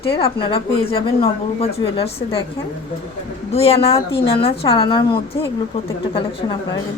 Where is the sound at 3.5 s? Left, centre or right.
Left.